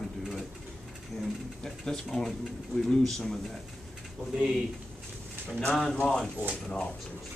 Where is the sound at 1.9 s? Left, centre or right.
Centre.